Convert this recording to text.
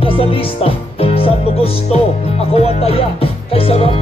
Sa lista, saan mo gusto? Ako ang taya, kay sarap.